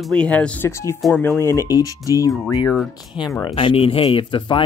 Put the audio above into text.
Has 64 million HD rear cameras. I mean, hey, if the